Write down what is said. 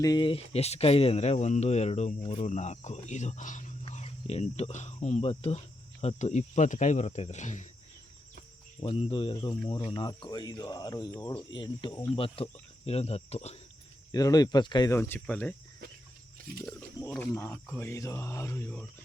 ಇಲ್ಲಿ ಎಷ್ಟು ಕಾಯಿ ಇದೆ ಅಂದರೆ 1, 2, 3, 4, 5, 8, 9, 10, 20 ಕಾಯಿ ಬರುತ್ತೆ ಇದರಲ್ಲಿ. 1, 2, 3, 4, 5, 6, 7, 8, 9, ಇದೊಂದು 10. ಇದರಲ್ಲೂ 20 ಕಾಯಿ ಇದೆ ಒಂದು ಚಿಪ್ಪಲ್ಲಿ. 2, 3, 4, 5, 6, 7.